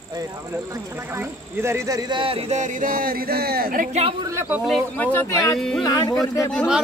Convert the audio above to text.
इधर इधर इधर इधर इधर इधर. अरे क्या बोल रहे पब्लिक, मचाते आज फुल हार्ड करते.